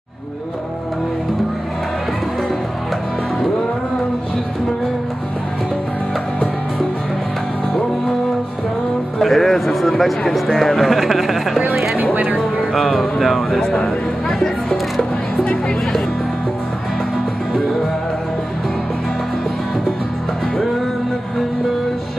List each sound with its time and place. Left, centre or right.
9.2 s a sound: centre
10.5 s speech: centre
11.9 s music: right
12.4 s speech: centre
14.4 s music: centre